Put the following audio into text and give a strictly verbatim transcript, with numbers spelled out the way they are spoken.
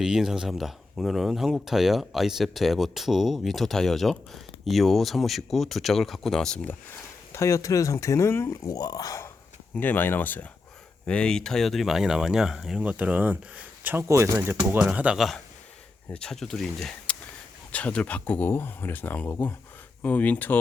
이인상사입니다. 오늘은 한국타이어 아이셉트 에보 투 winter 타이어죠. 이오오 삼오십구 두 짝을 갖고 나왔습니다. 타이어 트레드 상태는 우와, 굉장히 많이 남았어요. 왜 이 타이어들이 많이 남았냐, 이런 것들은 창고에서 이제 보관을 하다가 차주들이 이제 차들 바꾸고 그래서 나온 거고, 어, winter.